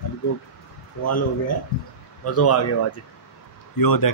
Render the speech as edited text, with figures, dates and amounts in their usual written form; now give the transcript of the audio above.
हमको कमाल हो गया है, मजो आ गया आज। यो देख।